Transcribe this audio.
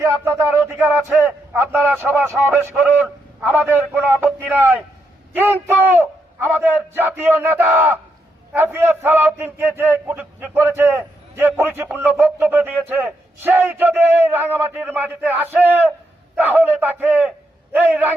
আপনাদের অধিকার আছে, আপনারা সভা সমাবেশ করুন, আমাদের কোনো আপত্তি নাই। কিন্তু আমাদের জাতীয় নেতা এফিএস সালাউদ্দিনকে যে করেছে, যে কুরুচিপূর্ণ বক্তব্য দিয়েছে, সেই যদি রাঙামাটির মাটিতে আসে তাহলে তাকে এই।